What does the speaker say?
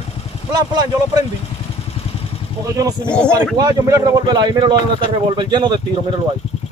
Plan, plan, yo lo prendí. Porque yo no soy ningún pariguayo. Mira el revólver ahí, míralo ahí donde está el revólver, lleno de tiros, míralo ahí.